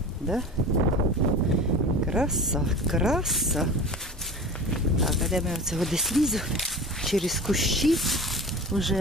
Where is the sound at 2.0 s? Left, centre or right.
Centre.